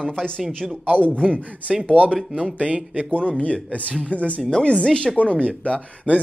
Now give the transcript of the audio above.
Não faz sentido algum. Sem pobre não tem economia. É simples assim. Não existe economia, tá? Não.